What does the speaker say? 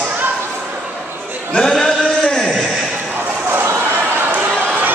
Nana.